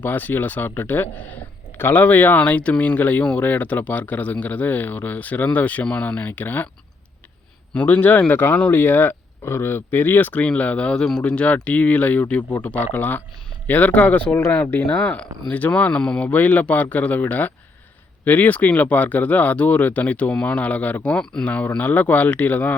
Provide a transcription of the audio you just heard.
பாசிகளை சாப்பிட்டுட்டு கலவையாக அனைத்து மீன்களையும் ஒரே இடத்துல பார்க்கறதுங்கிறது ஒரு சிறந்த விஷயமாக நான் நினைக்கிறேன். முடிஞ்சால் இந்த காணொலியை ஒரு பெரிய ஸ்க்ரீனில், அதாவது முடிஞ்சால் டிவியில் யூடியூப் போட்டு பார்க்கலாம். எதற்காக சொல்கிறேன் அப்படின்னா, நிஜமாக நம்ம மொபைலில் பார்க்குறத விட பெரிய ஸ்க்ரீனில் பார்க்குறது அது ஒரு தனித்துவமான அழகாக இருக்கும். நான் ஒரு நல்ல குவாலிட்டியில் தான்.